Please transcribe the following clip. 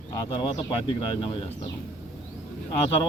ఆ తర్వాత పార్టీకి రాజీనామా చేస్తాను. ఆ తర్వాత.